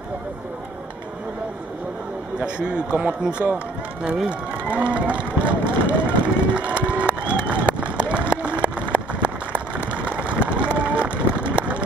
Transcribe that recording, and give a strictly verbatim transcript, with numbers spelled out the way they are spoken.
Verchu, commente-nous ça. Bah oui.